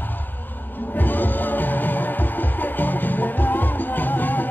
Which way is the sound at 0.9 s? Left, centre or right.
Left.